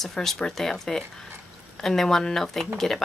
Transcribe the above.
The first birthday outfit, and they want to know if they can get it.